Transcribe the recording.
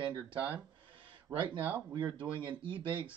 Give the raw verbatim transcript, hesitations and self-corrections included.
Standard Time. Right now, we are doing an eBay.